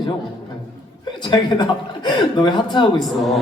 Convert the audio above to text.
네. 자기 너 왜 하트하고 있어?